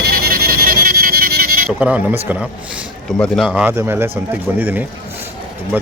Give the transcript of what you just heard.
ನಮಸ್ಕಾರ, ನಮಸ್ಕಾರ. ತುಂಬ ದಿನ ಆದ ಮೇಲೆ ಸಂತಿಗೆ ಬಂದಿದ್ದೀನಿ. ತುಂಬ.